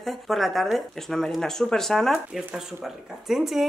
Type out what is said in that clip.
por la tarde. Es una merienda súper sana y está súper rica. ¡Chin, chin!